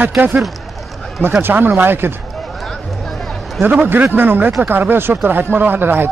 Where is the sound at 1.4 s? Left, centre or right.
Right.